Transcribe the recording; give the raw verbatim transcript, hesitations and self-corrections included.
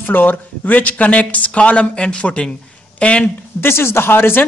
Floor which connects column and footing, and this is the horizontal.